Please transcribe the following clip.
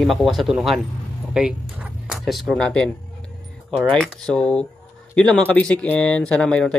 Makuha sa tunuhan. Okay? Sa screw natin. Alright, so yun lang mga kabasic, and sana mayroon tayo.